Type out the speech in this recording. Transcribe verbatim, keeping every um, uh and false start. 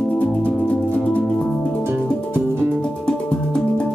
(no speech)